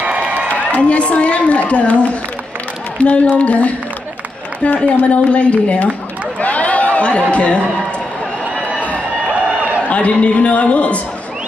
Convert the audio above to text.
And yes, I am that girl. No longer. Apparently I'm an old lady now. I don't care. I didn't even know I was.